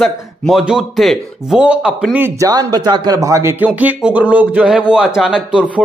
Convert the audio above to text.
मौजूद थे वो अपनी जान बचाकर भागे, क्योंकि उग्र लोग जो है वो अचानक तोड़फोड़।